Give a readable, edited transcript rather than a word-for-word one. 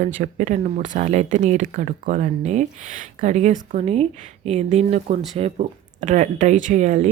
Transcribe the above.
అని చెప్పి 2-3 సార్లు అయితే నీట్గా కడుక్కోవాలండి. కడిగేసుకొని దీన్ని కొంచెంసేపు డ్రై చేయాలి.